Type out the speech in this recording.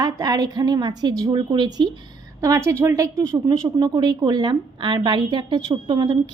আর এখানে মাছের ঝোল করেছি। তো মাছের ঝোলটা একটু শুকনো শুকনো করেই করলাম। আর বাড়িতে একটা ছোট্ট মতন।